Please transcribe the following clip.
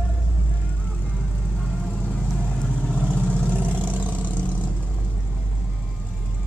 (no speech)